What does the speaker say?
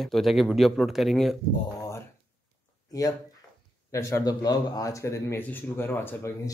तो जाके video upload करेंगे। और या let's start the vlog. आज का दिन मैं ऐसे शुरू कर रहा हूँ, आज का व्लॉग।